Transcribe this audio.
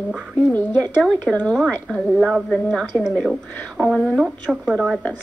Creamy, yet delicate and light. I love the nut in the middle. Oh, and they're not chocolate either.